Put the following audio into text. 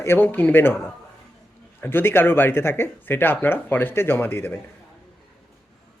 এবং কিনবেনও না। যদি কারোর বাড়িতে থাকে সেটা আপনারা ফরেস্টে জমা দিয়ে দেবেন।